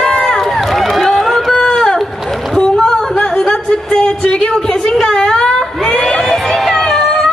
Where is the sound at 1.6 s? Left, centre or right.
Centre.